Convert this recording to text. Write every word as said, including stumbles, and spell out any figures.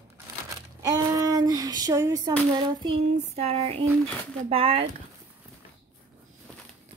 And show you some little things that are in the bag.